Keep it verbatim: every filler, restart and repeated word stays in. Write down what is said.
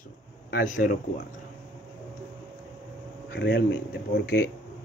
Al cero cuatro. Realmente, porque.